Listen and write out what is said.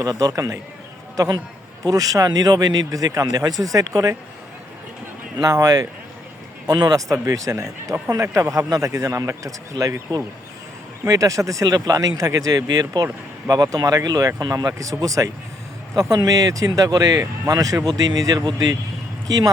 করার দরকার নাই। তখন পুরুষরা নীরবে নির্বিধে কান্দে, হয় সুইসাইড করে, না হয় অন্য রাস্তা বেছে নেয়। তখন একটা ভাবনা থাকে যে না, আমরা একটা কিছু লাইফে করবো। মেয়েটার সাথে ছেলের প্ল্যানিং থাকে যে বিয়ের পর বাবা তো মারা গেল, এখন আমরা কিছু গোছাই। তখন মেয়ে চিন্তা করে, মানুষের বুদ্ধি নিজের বুদ্ধি কি।